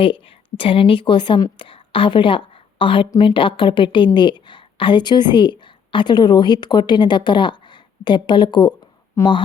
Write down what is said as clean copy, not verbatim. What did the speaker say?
జనని కోసం ఆవిడ ఆయింట్మెంట్ అక్కడ పెట్టింది. అది చూసి అతడు రోహిత్ కొట్టిన దగ్గర దెబ్బలకు మొహం.